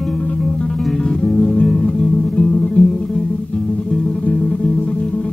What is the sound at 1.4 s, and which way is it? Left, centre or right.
Music, centre.